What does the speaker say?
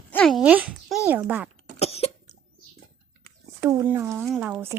ไหน นี่เหรอบัตร ดูน้องเราสิ